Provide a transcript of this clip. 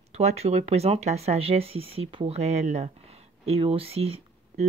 Toi, tu représentes la sagesse ici pour elle et aussi.